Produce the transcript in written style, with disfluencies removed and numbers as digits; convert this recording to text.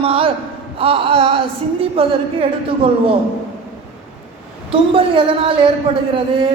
சிந்திப்பதற்கு எடுத்துக்கொள்வோம். தும்பல் எதனால் ஏற்படுகிறது?